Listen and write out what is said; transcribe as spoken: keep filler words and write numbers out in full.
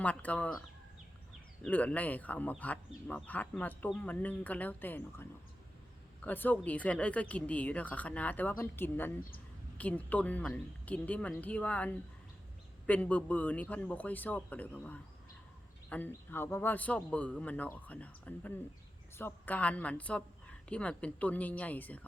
มัดก็ เหลือแหล่ค่ะเอามาผัด มาผัดมาต้มมานึ่งก็แล้วแต่เนาะค่ะเนาะ ก็โชคดีแฟนเอ้ยก็กินดีอยู่เด้อค่ะคะน้าแต่ว่าเพิ่นกินนั้น กินต้นมัน กินที่มันที่ว่าอัน เป็นเบอร์ๆนี่เพิ่นบ่ค่อยชอบก็เลยว่า อันเฮาว่าว่าชอบเบอร์มันเนาะค่ะนะอันเพิ่นชอบก้านมันชอบที่มันเป็นต้นใหญ่ๆซิค่ะ.